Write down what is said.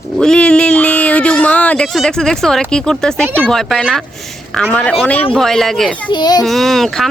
উলি লি লি, ওই যে মা, দেখছো দেখছো দেখছো ওরা কি করতেছে, একটু ভয় পায় না? আমার অনেক ভয় লাগে। খাম।